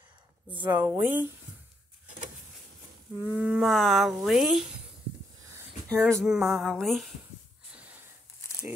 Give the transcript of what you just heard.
Zoe. Molly. Here's Molly. She